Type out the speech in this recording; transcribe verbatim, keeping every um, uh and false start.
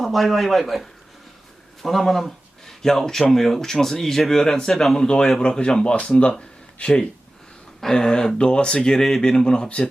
Vay vay vay vay. Anam anam. Ya uçamıyor. Uçmasını iyice bir öğrense ben bunu doğaya bırakacağım. Bu aslında şey e, doğası gereği benim bunu hapset.